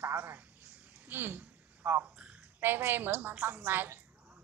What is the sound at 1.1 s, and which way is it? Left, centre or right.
A woman's voice, right.